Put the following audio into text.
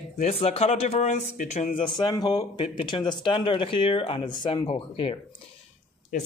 This is the color difference between the sample, between the standard here and the sample here. It's